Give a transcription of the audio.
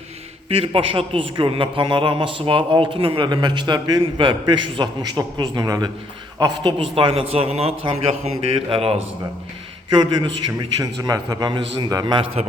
Birbaşa Duz gölünə panoraması var. 6 nömrəli məktəbin və 569 nömrəli avtobus dayanacağına tam yaxın bir ərazidə. Gördüyünüz kimi ikinci mərtəbəmizin də mərtəbə.